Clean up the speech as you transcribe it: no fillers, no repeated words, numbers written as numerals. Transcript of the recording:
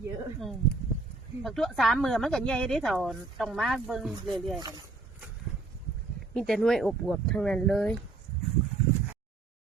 เยอะ บักทั่ว3 มื้อมันก็ใหญ่เด้เท่าต้องมาเบิ่งเรื่อยๆกัน มีแต่หน่วยอวบๆทั้งนั้นเลย